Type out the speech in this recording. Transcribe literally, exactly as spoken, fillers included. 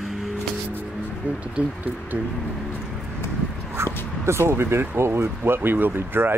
Do, do, do, do, do. This is what, we'll be, what we, what we will be driving.